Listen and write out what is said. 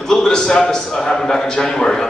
A little bit of sadness happened back in January.